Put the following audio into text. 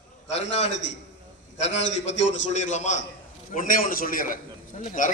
கருணாநிதி பத்தி ஒன்று சொல்லிடலாமா? ஒன்னே ஒன்று சொல்லிடுறேன்.